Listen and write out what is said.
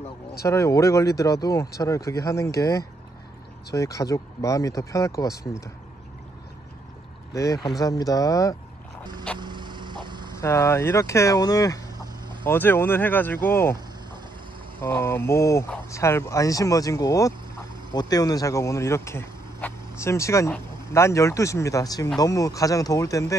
차라리 오래 걸리더라도 차라리 그게 하는 게 저희 가족 마음이 더 편할 것 같습니다. 네, 감사합니다. 자, 이렇게 어제 오늘 해가지고 모 잘 안 심어진 곳 못 때우는 작업 오늘 이렇게, 지금 시간 낮 12시입니다. 지금 너무 가장 더울 때인데.